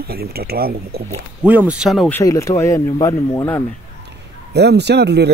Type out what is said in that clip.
Na ni mtoto wangu mkubwa. Huyo msichana ushailetewa yeye nyumbani muonane? Msichana.